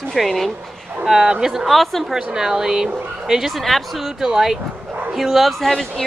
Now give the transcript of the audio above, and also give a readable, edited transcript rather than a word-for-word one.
Training. He has an awesome personality and just an absolute delight. He loves to have his ears.